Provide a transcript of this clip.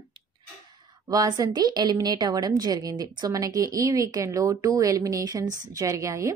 Vasanthi eliminate అవ్వడం జరిగింది. So మనకి ఈ వీకెండ్లో 2 ఎలిమినేషన్స్ జరిగాయి.